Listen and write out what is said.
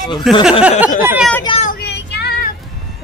हो जाओगे क्या?